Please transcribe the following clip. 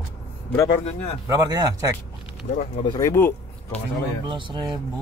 Berapa harganya? Berapa harganya? Cek. Berapa? 15.000. Kalau nggak salah ya. 15.000.